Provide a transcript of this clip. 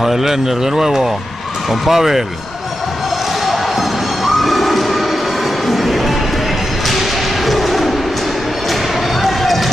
A ver, Lerner de nuevo con Pavel.